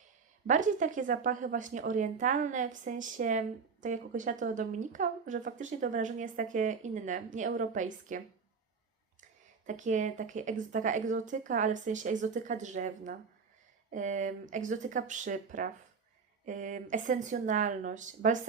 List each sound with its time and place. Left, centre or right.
0.4 s speech: right
9.6 s speech: right